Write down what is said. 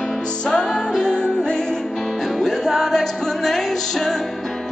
Suddenly, and without explanation.